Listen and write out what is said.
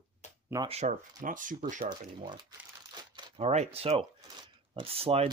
Not sharp, not super sharp anymore. All right, so let's slide